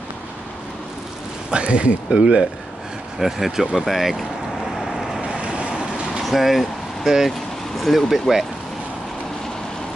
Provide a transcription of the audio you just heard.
Oh look, I dropped my bag. So they're a little bit wet.